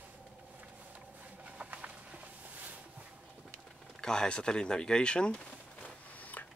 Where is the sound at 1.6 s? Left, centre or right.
Right.